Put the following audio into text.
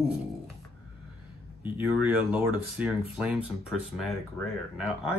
Uria, Lord of Searing Flames, and Prismatic Rare. Now, I